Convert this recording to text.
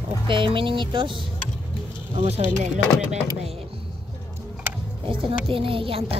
Ok, mis niñitos, vamos a vender el hombre verde. Este no tiene llantas.